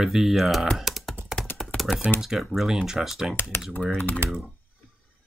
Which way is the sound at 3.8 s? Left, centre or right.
Left.